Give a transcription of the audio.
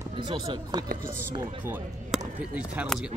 And it's also quicker because it's a smaller court. These paddles get